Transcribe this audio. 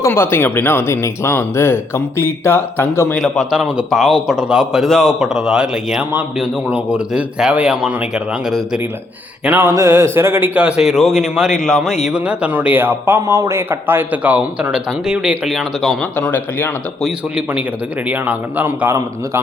பக்கம் பார்த்தீங்க அப்படின்னா வந்து இன்றைக்கெலாம் வந்து கம்ப்ளீட்டாக தங்கமயில பார்த்தா நமக்கு பாவப்படுறதா பரிதாபப்படுறதா இல்லை ஏமா இப்படி வந்து உங்களுக்கு ஒரு இது தேவையாமான்னு நினைக்கிறதாங்கிறது தெரியல. ஏன்னா வந்து சிறகடிக்காசை ரோகிணி மாதிரி இல்லாமல் இவங்க தன்னுடைய அப்பா அம்மாவுடைய கட்டாயத்துக்காகவும் தன்னுடைய தங்கையுடைய கல்யாணத்துக்காகவும் தான் தன்னுடைய கல்யாணத்தை பொய் சொல்லி பண்ணிக்கிறதுக்கு ரெடியானாங்கன்னு தான் நமக்கு ஆரம்பத்துலேருந்து.